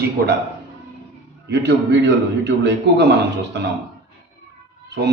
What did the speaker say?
కూడా యూట్యూబ్ వీడియోలు యూట్యూబ్లో ఎక్కువగా మనం చూస్తున్నాము. సో.